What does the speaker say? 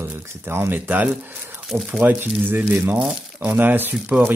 etc. en métal. On pourra utiliser l'aimant. On a un support.